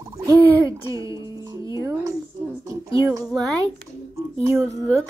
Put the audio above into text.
Do you like you look?